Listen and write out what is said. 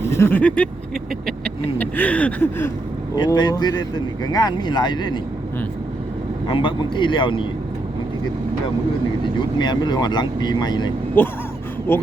เฮ็ดไปซื้อได้ตัวนี้ก็งานมีหลายเด้นี่ อันบางทีแล้วนี่บางทีก็แล้วมื้ออื่นนี่ก็สิหยุดแม่นไปเลยฮอดหลังปีใหม่เลย โอ้โอ้